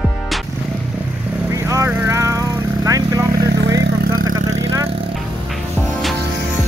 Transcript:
We are around 9 kilometers away from Santa Catalina.